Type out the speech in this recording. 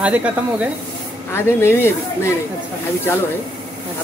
आधे खत्म हो गए? आधे नहीं है अभी, नहीं, अभी चालू है।